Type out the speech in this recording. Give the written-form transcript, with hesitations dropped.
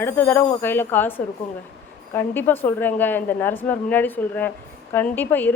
அடுத்த தடவை உங்கள் கையில் காசு இருக்குங்க. கண்டிப்பாக சொல்கிறேங்க, இந்த நரசிம்மர் முன்னாடி சொல்கிறேன், கண்டிப்பாக.